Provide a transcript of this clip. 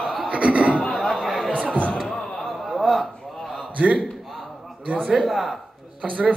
जी, जैसे कसरे।